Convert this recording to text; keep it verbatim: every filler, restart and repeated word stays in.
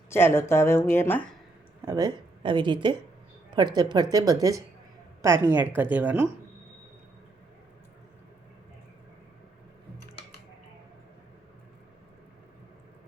ચાલો, તો હવે હું એમાં હવે આવી રીતે ફરતે ફરતે બધે જ પાણી એડ કરી દેવાનું.